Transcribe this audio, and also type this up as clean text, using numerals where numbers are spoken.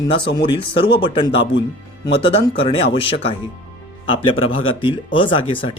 चिन्हासमोरील सर्व बटन दाबून मतदान करणे आवश्यक आहे. आपल्या प्रभागातील अ जागेसाठी.